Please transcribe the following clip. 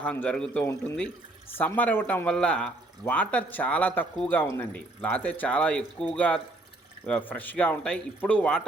జరుగుతూ ఉంటుంది. సమ్మర్ అవ్వటం వల్ల వాటర్ చాలా తక్కువగా ఉందండి. లేకపోతే చాలా ఎక్కువగా ఫ్రెష్గా ఉంటాయి. ఇప్పుడు వాటర్.